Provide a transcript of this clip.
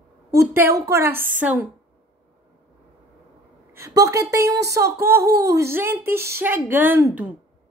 o teu coração, porque tem um socorro urgente chegando.